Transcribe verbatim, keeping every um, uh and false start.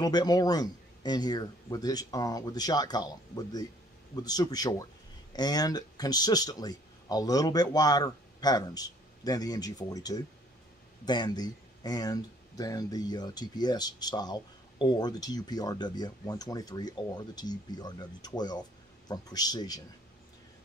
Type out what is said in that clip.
Bit more room in here with this, uh, with the shot column, with the with the super short, and consistently a little bit wider patterns than the M G forty-two, than the and than the uh, T P S style, or the T U P R W one twenty-three, or the T U P R W twelve from Precision.